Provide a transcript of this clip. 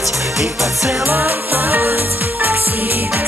И поцеловать. Такси.